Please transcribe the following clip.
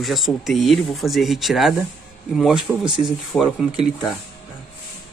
Eu já soltei ele, vou fazer a retirada e mostro pra vocês aqui fora como que ele tá.